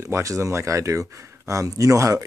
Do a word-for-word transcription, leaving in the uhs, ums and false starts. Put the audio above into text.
watches them like I do, um, you know how